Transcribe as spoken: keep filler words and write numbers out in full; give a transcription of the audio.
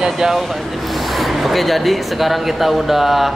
Jauh aja. Oke, jadi sekarang kita udah.